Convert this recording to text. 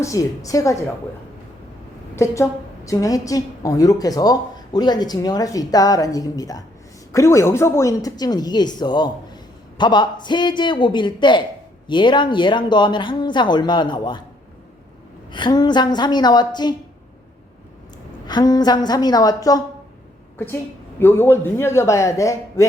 C1 세 가지라고요. 됐죠? 증명했지? 이렇게 해서 우리가 이제 증명을 할 수 있다라는 얘기입니다. 그리고 여기서 보이는 특징은 이게 있어. 봐봐. 세제곱일 때 얘랑 얘랑 더하면 항상 얼마가 나와? 항상 3이 나왔지? 항상 3이 나왔죠? 그치? 요걸 눈여겨봐야 돼. 왜?